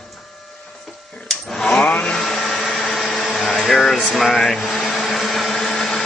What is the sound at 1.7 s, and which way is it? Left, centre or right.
Vehicle, left.